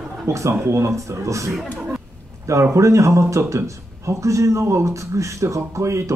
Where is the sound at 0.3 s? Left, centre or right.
Right.